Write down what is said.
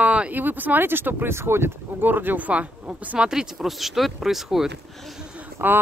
И вы посмотрите, что происходит в городе Уфа. Вы посмотрите просто, что это происходит.